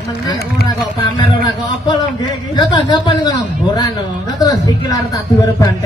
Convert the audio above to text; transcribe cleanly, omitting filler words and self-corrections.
Aku ora kok pamer, ora kok apa lho nggih iki. Ya ta, nyapa ning kono? Ora no. Lah terus? Iki lho tak duwe banteng.